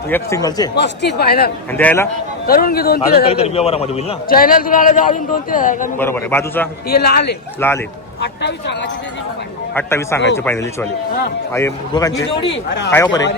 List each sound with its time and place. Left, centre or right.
0.1 s a man's voice: centre
0.8 s a man's voice: left
1.7 s a man's voice: centre
2.5 s a man's voice: left
6.0 s a man's voice: centre
6.8 s a man's voice: left
7.6 s a man's voice: centre
8.4 s a man's voice: left
9.7 s a man's voice: centre